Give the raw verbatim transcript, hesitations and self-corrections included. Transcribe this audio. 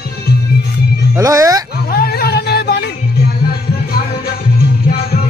Hello हे.